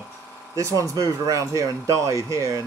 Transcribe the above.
This one's moved around here and died here.